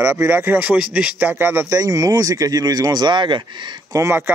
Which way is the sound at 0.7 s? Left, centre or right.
Right.